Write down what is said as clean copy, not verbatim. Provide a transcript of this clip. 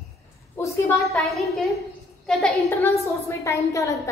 उसके बाद टाइमिंग के कहता है इंटरनल सोर्स में टाइम क्या लगता है।